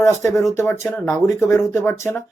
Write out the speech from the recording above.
রাস্তায় বের হতে পারছে না, নাগরিকও বের হতে পারছে না।